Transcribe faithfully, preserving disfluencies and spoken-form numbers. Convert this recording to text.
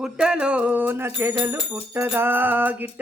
పుట్టలోన చెదలు పుట్టదా గిట్ట.